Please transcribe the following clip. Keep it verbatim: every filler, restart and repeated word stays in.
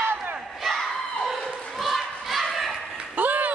Blue.